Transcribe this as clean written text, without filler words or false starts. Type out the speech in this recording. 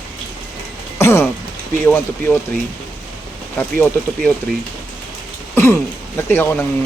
PO1 to PO3, PO2 to PO3, nag-take ako ng